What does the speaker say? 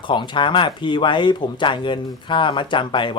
ของช้ามาก pre ไว้ผมจ่ายเงินค่ามัดจำไป